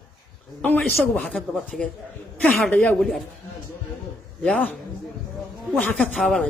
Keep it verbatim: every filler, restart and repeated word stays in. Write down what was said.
Ama isaguba ha ka daba tageen ka hadhayaa weli arkay. Yaa waxaan ka taabanaya.